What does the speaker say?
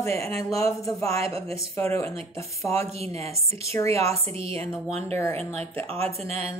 It. And I love the vibe of this photo and like the fogginess, the curiosity and the wonder and like the odds and ends.